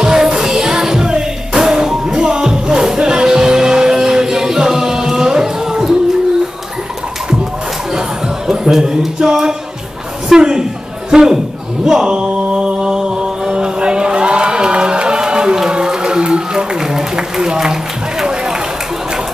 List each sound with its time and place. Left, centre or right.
0.0 s music: centre
8.5 s a man's voice: centre
11.8 s mantra: centre